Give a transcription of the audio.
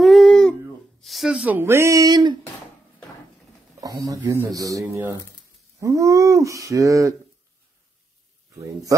Ooh, sizzling. Oh my goodness. Sizzling, yeah. Ooh, shit. Clean.